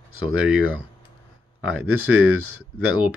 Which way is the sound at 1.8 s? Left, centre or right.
Right.